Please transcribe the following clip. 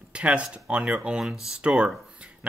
test on your own store.